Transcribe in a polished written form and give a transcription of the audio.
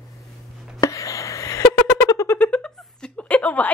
Ew, why